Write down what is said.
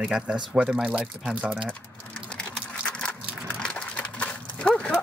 Get this, whether my life depends on it. Oh God.